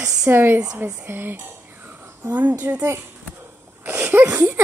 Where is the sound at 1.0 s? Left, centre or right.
Right.